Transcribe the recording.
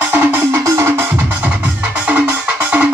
(no speech)